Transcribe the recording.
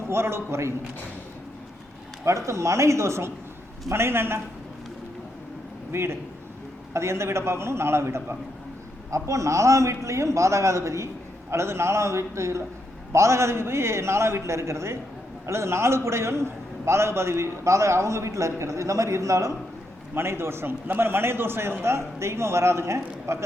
ஓரளவு குறையும். அடுத்து மனை தோஷம். மனைன்னா என்ன? வீடு. அது எந்த வீடை பார்க்கணும்? நாலாம் வீடை பார்க்கணும். அப்போது நாலாம் வீட்லேயும் பாதகாதிபதி அல்லது நாலாம் வீட்டு பாதகாதிபதி போய் நாலாம் வீட்டில் இருக்கிறது, அல்லது நாலு குடையவன் பாதகபதி அவங்க வீட்டில் இருக்கிறது, இந்த மாதிரி இருந்தாலும் மனை தோஷம். இந்த மாதிரி மனை தோஷம் இருந்தால் தெய்வம் வராதுங்க. பக்கத்து.